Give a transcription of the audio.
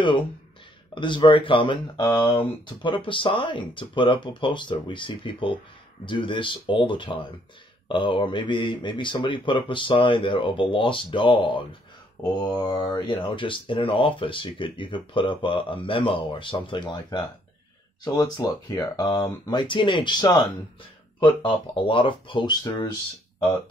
This is very common, to put up a sign, to put up a poster. We see people do this all the time. Or maybe somebody put up a sign that of a lost dog, or just in an office you could put up a memo or something like that. So let's look here. My teenage son put up a lot of posters.